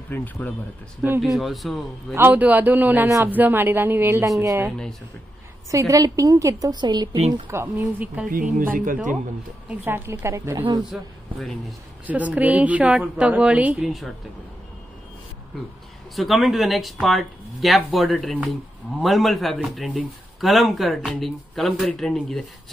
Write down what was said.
Prints ಕೂಡ ಬರುತ್ತೆ. So that is also. ಹೌದು, ಅದನ್ನು ನಾನು ಅಬ್ಸರ್ವ್ ಮಾಡಿಲ್ಲ ನೀವು ಹೇಳ್ದಂಗೆ. Nice of it. So ಇದರಲ್ಲಿ ಪಿಂಕ್ ಇತ್ತು, ಸೊ ಇಲ್ಲಿ pink musical pink musical theme ಬಂತು. Exactly correct. That is also very nice. So screenshot ತಗೊಳ್ಳಿ. ಸ್ಕ್ರೀನ್ ಶಾಟ್ ತಗೊಳ್ಳಿ. So coming to the next part, gap border trending, mulmul fabric trending, Kalamkari trending, Kalamkari trending ಇದೆ.